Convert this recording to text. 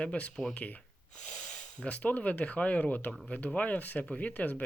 Себе спокій. Гастон видихає ротом, видуває все повітря.